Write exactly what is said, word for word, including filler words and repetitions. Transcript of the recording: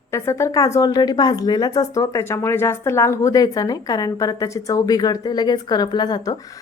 तसं तर काजू ऑलरेडी भाजलेलाच असतो, त्याच्यामुळे जास्त लाल होऊ द्यायचा नाही, कारण परत त्याची चव बिघडते, लगेच करपला जातो.